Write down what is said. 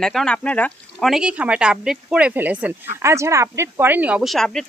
না, কারণ আপনারা অনেকেই খামারটা আপডেট করে ফেলেছেন, আর যারা আপডেট করেননি অবশ্যই আপডেট।